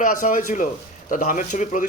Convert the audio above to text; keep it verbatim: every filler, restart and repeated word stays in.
আসা হয়েছিল। তা ধামের ছবি।